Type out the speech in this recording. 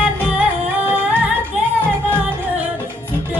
देवान.